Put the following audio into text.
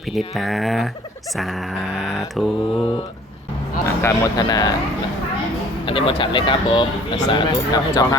พินิจนะ สาธุ การโมทนา อันนี้มนต์ฉันเลยครับผมสาธุครับเจ้าภาพ